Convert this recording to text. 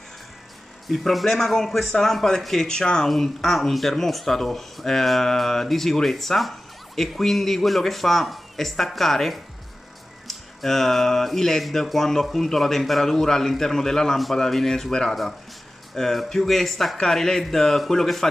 Il problema con questa lampada è che ha un termostato di sicurezza e quindi quello che fa è staccare i LED quando appunto la temperatura all'interno della lampada viene superata. Più che staccare i LED, quello che fa